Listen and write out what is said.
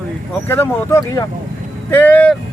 موقعے تے موت ہو گئی آ تے۔